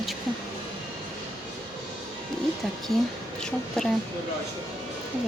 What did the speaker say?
І такі шопери.